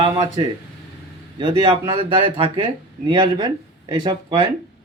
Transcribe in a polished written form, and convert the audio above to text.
দাম আছে। যদি আপনাদের দ্বারে থাকে নিয়ে আসবেন এইসব কয়েন।